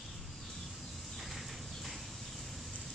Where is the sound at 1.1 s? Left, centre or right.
Centre.